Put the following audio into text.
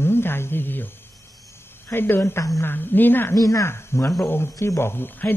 ใหญ่ทีเดียว ให้เดินตามนั้นนี่น่านี่น่าเหมือนพระองค์ที่บอกอยู่ให้